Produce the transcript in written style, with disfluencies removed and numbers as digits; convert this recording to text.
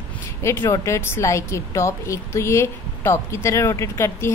It rotates like a top, एक तो ये टॉप की तरह रोटेट करती है।